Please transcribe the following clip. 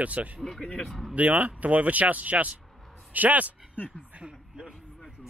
Ну, конечно. Дима, твой вот сейчас, сейчас. Сейчас! Я же не знаю, что.